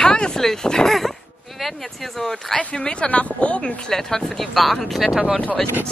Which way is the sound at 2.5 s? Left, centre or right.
Centre.